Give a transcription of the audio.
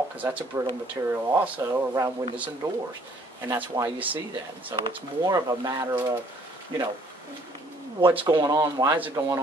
Because that's a brittle material also around windows and doors. And that's why you see that. And so it's more of a matter of, you know, what's going on, why is it going